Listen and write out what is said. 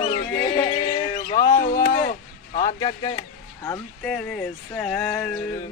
वाह वाह, आगे आगे। हम तेरे शहर।